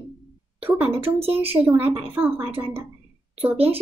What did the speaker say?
图板的中间是用来摆放花砖的，左边是。